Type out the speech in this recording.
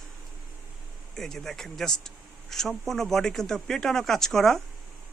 এই যে দেখেন, জাস্ট সম্পূর্ণ বডি কিন্তু পেটানো কাজ করা।